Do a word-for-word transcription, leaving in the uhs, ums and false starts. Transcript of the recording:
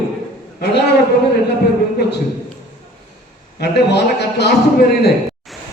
అడాల భూమి రెడ్ల పేరు మీదకి వచ్చింది. అంటే వాళ్ళకి అట్లా ఆస్తులు పెరిగినాయి.